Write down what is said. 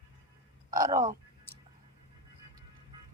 કરો.